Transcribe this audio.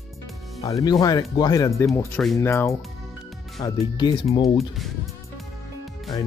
Let me go ahead and demonstrate now the guest mode. I